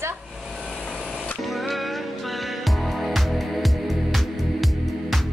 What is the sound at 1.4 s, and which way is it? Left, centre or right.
Music, centre.